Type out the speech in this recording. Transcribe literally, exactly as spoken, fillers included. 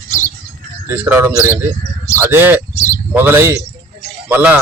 తీసుకురావడం జరిగింది. అదే మొదలై మళ్ళా.